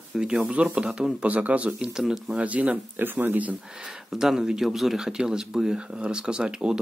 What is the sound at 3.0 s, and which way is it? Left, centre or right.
Speech, right.